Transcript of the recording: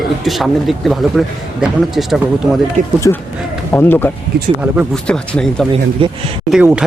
একটু সামনের দিকতে ভালো করে দেখানোর চেষ্টা করবো তোমাদেরকে। প্রচুর অন্ধকার, কিছুই ভালো করে বুঝতে পারছি না, কিন্তু আমি এখান থেকে উঠা।